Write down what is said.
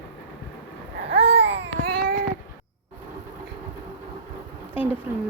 അതിന്റെ ഫ്രണ്ട്.